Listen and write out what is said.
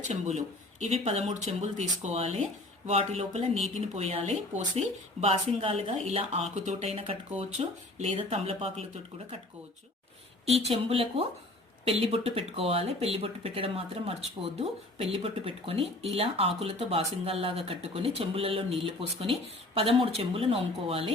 చెంబులు ఇవి 13 చెంబులు తీసుకోవాలి. వాటి లోపల నీటిని పోయాలి. పోసి బాసింగాలుగా ఇలా ఆకుతోటైనా కట్టుకోవచ్చు, లేదా తమలపాకులతో కూడా కట్టుకోవచ్చు. ఈ చెంబులకు పెళ్లి బొట్టు పెట్టుకోవాలి. పెళ్లి బొట్టు పెట్టడం మాత్రం మర్చిపోవద్దు. పెళ్లి బొట్టు పెట్టుకొని ఇలా ఆకులతో బాసింగాల్లాగా కట్టుకొని చెంబులలో నీళ్లు పోసుకొని 13 చెంబులు నోముకోవాలి.